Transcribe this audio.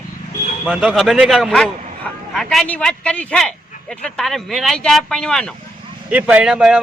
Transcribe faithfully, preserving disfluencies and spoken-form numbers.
મને તો ખબર નહીં કાકા, હું તો હગાની વાત કરી છે એટલે તારે મેળાઈ જાય પૈણવાનો. એ પરિણામ.